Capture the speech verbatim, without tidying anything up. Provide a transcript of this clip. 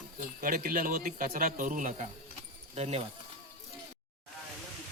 गड किल्ल्यांवरती कचरा करू नका. धन्यवाद.